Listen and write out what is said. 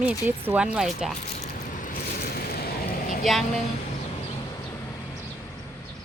มีติดสวนไว้จ้ะ อีกอย่างหนึ่ง